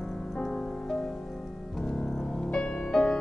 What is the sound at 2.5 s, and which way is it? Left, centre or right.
Music, centre.